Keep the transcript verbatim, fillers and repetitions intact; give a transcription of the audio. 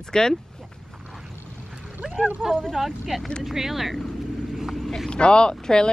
It's good? Look at how close the dogs get to the trailer. Oh, trailer.